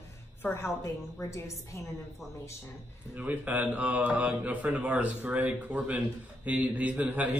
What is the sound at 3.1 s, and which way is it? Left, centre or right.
A man's voice, right.